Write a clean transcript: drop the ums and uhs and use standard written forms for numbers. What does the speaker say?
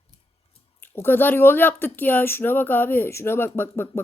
O kadar yol yaptık ya. Şuna bak abi. Şuna bak bak bak bak.